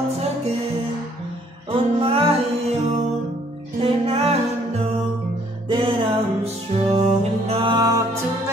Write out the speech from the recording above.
Again on my own, and I know that I'm strong enough to.